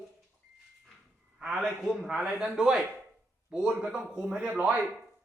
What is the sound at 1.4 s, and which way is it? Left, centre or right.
A man's voice, centre.